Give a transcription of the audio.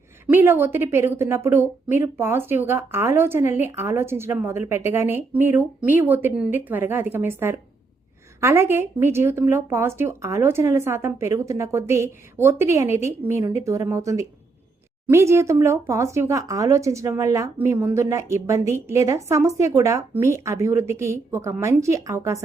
మీలో ఒత్తిడి పెరుగుతున్నప్పుడు మీరు పాజిటివ్గా ఆలోచనల్ని ఆలోచించడం మొదలు పెట్టగానే మీరు మీ ఒత్తిడి నుండి త్వరగా అధిగమిస్తారు. అలాగే మీ జీవితంలో పాజిటివ్ ఆలోచనల శాతం పెరుగుతున్న కొద్దీ ఒత్తిడి అనేది మీ నుండి దూరం అవుతుంది. మీ జీవితంలో పాజిటివ్గా ఆలోచించడం వల్ల మీ ముందున్న ఇబ్బంది లేదా సమస్య కూడా మీ అభివృద్ధికి ఒక మంచి అవకాశం.